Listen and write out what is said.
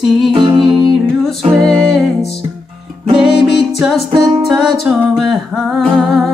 Mysterious ways. Maybe just the touch of a hand.